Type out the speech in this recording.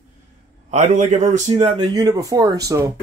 I don't think I've ever seen that in a unit before, so.